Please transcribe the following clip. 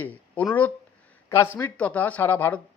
অনুরোধ কাশ্মীর তথা সারা ভারত।